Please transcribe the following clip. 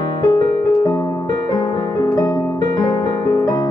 (no speech)